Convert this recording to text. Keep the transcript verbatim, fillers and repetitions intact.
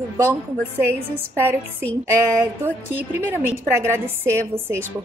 Tudo bom com vocês? Eu espero que sim. É, tô aqui primeiramente para agradecer vocês por